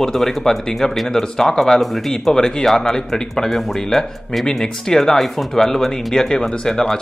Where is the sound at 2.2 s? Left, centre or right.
Centre.